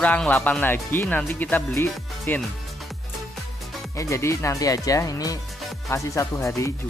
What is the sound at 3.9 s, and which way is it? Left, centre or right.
Speech, left.